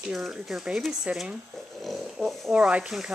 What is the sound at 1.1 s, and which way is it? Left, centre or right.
Speech, right.